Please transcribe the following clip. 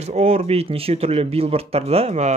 Орбит, неше түрлі билбордтарда.